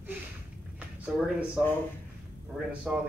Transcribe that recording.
So we're gonna solve.